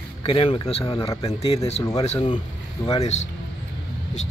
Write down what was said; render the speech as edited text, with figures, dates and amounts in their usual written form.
Créanme que no se van a arrepentir de estos lugares, son lugares.